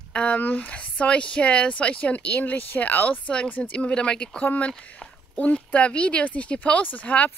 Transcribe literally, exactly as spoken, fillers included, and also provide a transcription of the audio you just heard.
Ähm, solche, solche und ähnliche Aussagen sind immer wieder mal gekommen unter Videos, die ich gepostet habe.